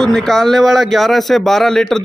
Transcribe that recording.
निकालने वाला 11 से 12 लीटर।